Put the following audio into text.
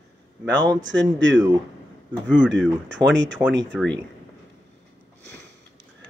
Mountain Dew Voodoo 2023.